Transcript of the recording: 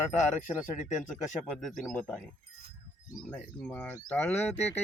मराठा आरक्षणासाठी त्यांचं कशा पद्धतीने मत आहे? नाही, टाळलं ते काही.